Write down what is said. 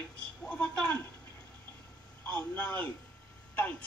What have I done? Oh no, don't.